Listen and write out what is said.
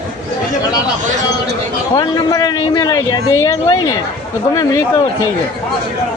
Phone number અને email ID આ બે યાદ હોય ને તો ગમે એમ રિકવર થઈ જાય.